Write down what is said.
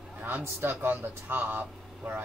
And I'm stuck on the top where I